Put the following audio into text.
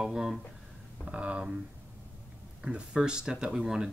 Problem. And the first step that we want to